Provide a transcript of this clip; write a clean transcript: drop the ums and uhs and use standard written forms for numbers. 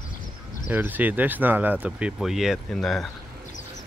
You will see there's not a lot of people yet in the